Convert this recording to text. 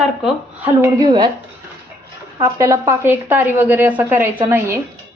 सारखं हलवून घेऊयात. आपल्याला पाक एक तारी वगैरे असं करायचं नाहीये.